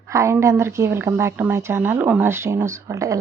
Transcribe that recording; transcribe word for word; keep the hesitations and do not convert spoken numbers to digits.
Hi అండి అందరికీ, welcome back to my channel Uma Srinu's world.